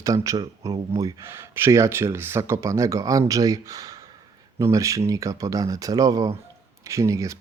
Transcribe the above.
Tańczył mój przyjaciel z Zakopanego Andrzej. Numer silnika podany celowo. Silnik jest